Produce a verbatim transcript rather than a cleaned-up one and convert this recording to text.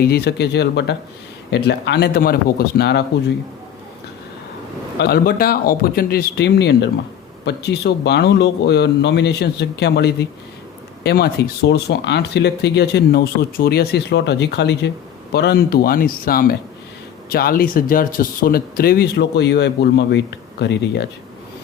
જઈ શકે છે અલ્બર્ટા, એટલે આને તમારે ફોકસ ના રાખવું જોઈએ. અલ્બર્ટા ઓપોર્ચ્યુનિટી સ્ટ્રીમની અંડરમાં પચીસો બાણું લોકો નોમિનેશન સંખ્યા મળી હતી. એમાંથી સોળસો આઠ સિલેક્ટ થઈ ગયા છે, નવસો ચોર્યાસી સ્લોટ હજી ખાલી છે. પરંતુ આની સામે ચાલીસ હજાર છસો ને ત્રેવીસ લોકો યુઆઈ પુલમાં વેઇટ કરી રહ્યા છે.